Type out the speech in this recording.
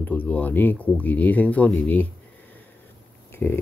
더 좋아하니? 고기니 생선이니? 오케이.